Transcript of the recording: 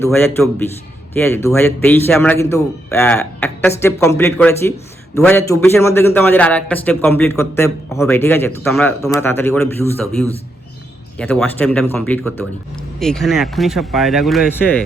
2024, ঠিক আছে? 2023-এ আমরা কিন্তু একটা স্টেপ কমপ্লিট করেছি। 2024-এর মধ্যে কিন্তু আমাদের আর একটা স্টেপ কমপ্লিট করতে হবে, ঠিক আছে? তো তোমরা তাড়াতাড়ি করে ভিউজ দাও, ভিউজ, যাতে ওয়াচ টাইমটা আমি কমপ্লিট করতে পারি। এখানে এখনই সব পায়রাগুলো এসে।